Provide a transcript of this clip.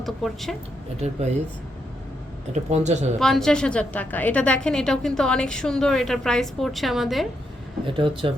কত পড়ছে? এটার প্রাইস এটা 50,000। 50,000 টাকা। এটা দেখেন, এটাও কিন্তু অনেক সুন্দর। এটার প্রাইস পড়ছে আমাদের, এটা হচ্ছে।